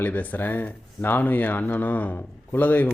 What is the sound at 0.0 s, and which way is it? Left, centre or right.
A man's voice, left.